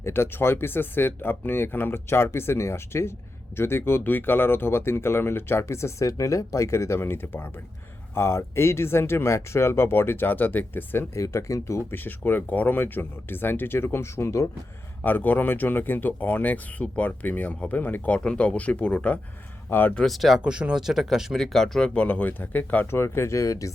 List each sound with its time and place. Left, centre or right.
0.0 s speech: left
11.1 s speech: left
11.9 s speech: left
15.0 s speech: left
20.0 s speech: centre
20.4 s speech: centre; by 23.7 s left